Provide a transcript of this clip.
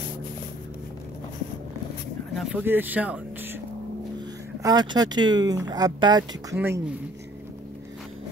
And I forget the challenge. I try to about to clean.